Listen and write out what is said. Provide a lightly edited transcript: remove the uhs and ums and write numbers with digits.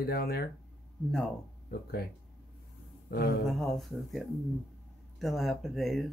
Down there? No. Okay. The house was getting dilapidated.